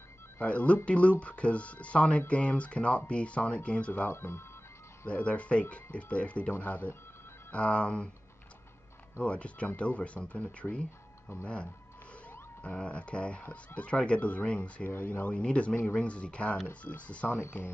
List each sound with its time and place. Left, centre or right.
0.4 s speech: left
4.1 s speech: left
5.0 s speech: left
9.2 s speech: centre